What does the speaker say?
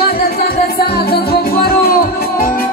Toată țara, tot poporul.